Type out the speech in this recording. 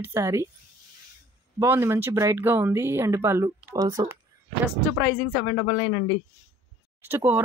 శారీ బాగుంది, మంచి బ్రైట్గా ఉంది. అండ్ పళ్ళు also. Just pricing 799 అండి. నెక్స్ట్.